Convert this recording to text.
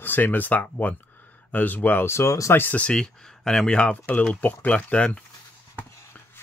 Same as that one as well. So it's nice to see. And then we have a little booklet then.